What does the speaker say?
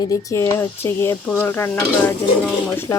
এদিকে হচ্ছে গিয়ে পুরল রান্না করার জন্য মশলা।